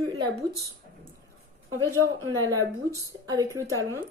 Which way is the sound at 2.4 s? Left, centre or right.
Centre.